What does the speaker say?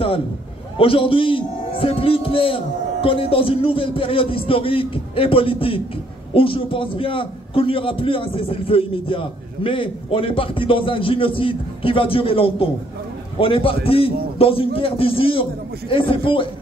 Aujourd'hui, c'est plus clair qu'on est dans une nouvelle période historique et politique, où je pense bien qu'il n'y aura plus un cessez-le-feu immédiat. Mais on est parti dans un génocide qui va durer longtemps. On est parti dans une guerre d'usure et c'est pour.